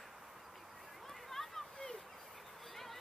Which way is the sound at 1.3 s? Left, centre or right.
Centre.